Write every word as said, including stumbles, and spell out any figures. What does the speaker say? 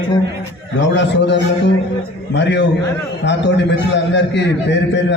గౌడ సోదరులకు మరియు నాతోటి మిత్రులందరికీ పేరు పేరు.